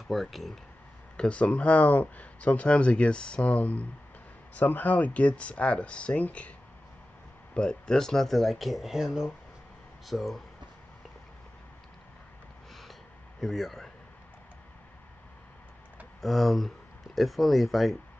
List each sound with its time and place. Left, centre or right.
0.1 s speech: centre
1.1 s speech: centre
7.5 s speech: centre
13.4 s speech: centre
16.2 s speech: centre